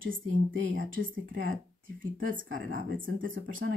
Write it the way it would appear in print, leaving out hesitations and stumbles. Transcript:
Aceste idei, aceste creativități care le aveți. Sunteți o persoană.